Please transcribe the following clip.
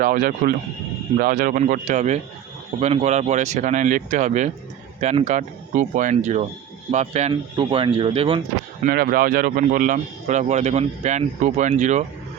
Browser open করতে হবে। Open করার পরে সেখানে লিখতে হবে প্যান কার্ড 2.0 বা প্যান 2.0। দেখুন, আমি একটা ব্রাউজার ওপেন করলাম, করার পরে দেখুন প্যান 2.0।